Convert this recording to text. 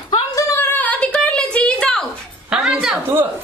हम दुनू अथी कर ले छी, जाओ अहाँ जाओ। तू।